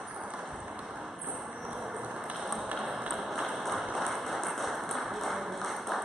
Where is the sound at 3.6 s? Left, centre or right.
Centre.